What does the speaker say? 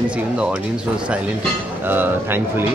Even the audience was silent, thankfully.